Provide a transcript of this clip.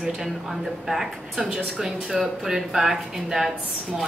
Written on the back. So I'm just going to put it back in that small